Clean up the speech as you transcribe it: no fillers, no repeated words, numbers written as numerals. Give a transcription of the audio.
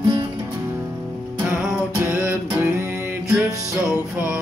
How did we drift so far?